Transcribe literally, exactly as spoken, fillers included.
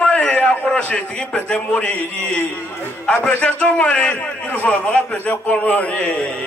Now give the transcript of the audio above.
A kɔrɔ setigi bɛɛ tɛ mori ye, a bɛɛ tɛ soma ye, jurufabaga bɛɛ tɛ kɔnɔ ye.